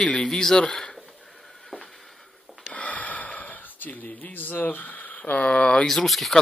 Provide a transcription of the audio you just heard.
Телевизор. Телевизор. Из русских